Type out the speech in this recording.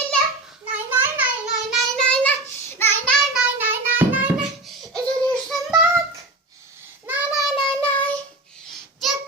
Nay nay nay nay nay nay nay. Nay nay nay nay nay nay nay. Üzülürsün bak. Nay nay nay nay. Cık.